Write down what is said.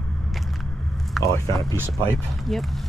Oh, I found a piece of pipe? Yep.